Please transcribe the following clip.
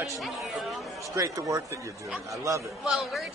It's great the work that you're doing. I love it. Well, we're